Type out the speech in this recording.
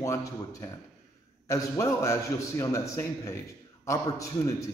Want to attend, as well as you'll see on that same page, opportunity.